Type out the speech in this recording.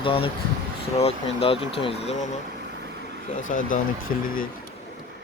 Dağınık, kusura bakmayın, daha dün temizledim ama şu an sadece dağınık, kirli değil.